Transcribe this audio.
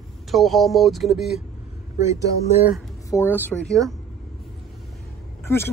Tow haul mode's going to be right down there for us right here. Cruise